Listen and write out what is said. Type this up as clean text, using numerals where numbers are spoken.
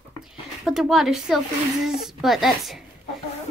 But the water still freezes, but that's